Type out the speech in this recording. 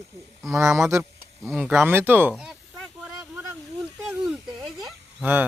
মানে আমাদের গ্রামে তো একটা করে আমরা গুনতে গুনতে এই যে। হ্যাঁ।